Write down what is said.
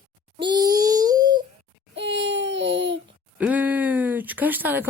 Bir, üç. 3. Kaç tane